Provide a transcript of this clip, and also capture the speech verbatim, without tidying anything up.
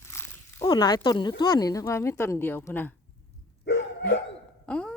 โอ้หลายต้นอยู่ตัวนี่นึกว่ามีต้นเดียวพุ่นน่ะ อ๋อ